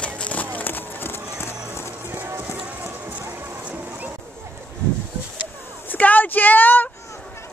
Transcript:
Let's go, Jim!